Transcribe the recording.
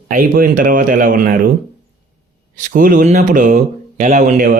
అయిపోయిన తర్వాత ఎలా ఉన్నారు? స్కూల్ ఉన్నప్పుడు ఎలా ఉండేవారు?